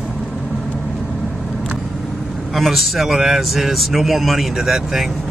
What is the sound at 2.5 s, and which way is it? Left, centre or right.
Speech, centre.